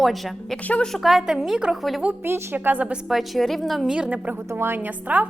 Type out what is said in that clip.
Отже, якщо ви шукаєте мікрохвильову піч, яка забезпечує рівномірне приготування страв,